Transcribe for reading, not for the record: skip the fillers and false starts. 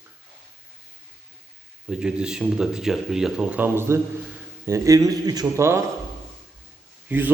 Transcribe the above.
Və gördüyünüz kimi bu da digər bir yataq otağımızdır. Evimiz 3 otaq.